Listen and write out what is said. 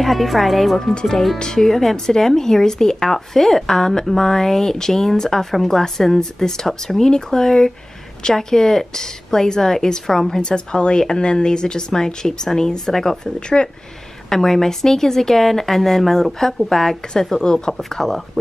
Happy Friday, welcome to day 2 of Amsterdam. Here is the outfit. My jeans are from Glassons, this top's from Uniqlo, jacket, blazer is from Princess Polly, and then these are just my cheap sunnies that I got for the trip. I'm wearing my sneakers again, and then my little purple bag because I thought a little pop of colour.